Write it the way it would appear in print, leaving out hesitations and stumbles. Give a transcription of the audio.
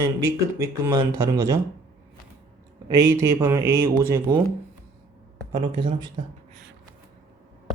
밑끝 윗끝만 다른 거죠. A 대입하면 A 5제곱 바로 계산합시다.